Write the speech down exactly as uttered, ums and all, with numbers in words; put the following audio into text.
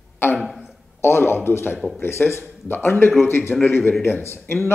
and all of those type of places. The undergrowth is generally very dense. In